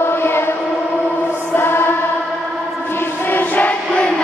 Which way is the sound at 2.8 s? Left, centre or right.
Left.